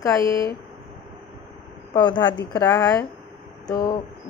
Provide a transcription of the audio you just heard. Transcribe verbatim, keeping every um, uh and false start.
का ये पौधा दिख रहा है। तो।